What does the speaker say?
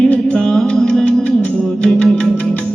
താളങ്ങളൊതുങ്ങി.